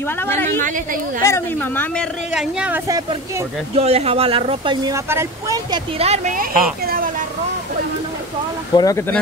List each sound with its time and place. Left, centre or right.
0.0 s a woman's voice: centre
2.3 s speech: centre
2.9 s speech: centre
3.7 s speech: right
5.9 s speech: right
8.7 s a woman's voice: centre